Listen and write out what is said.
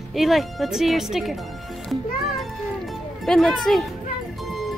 Eli, let's see your sticker. Ben, let's see.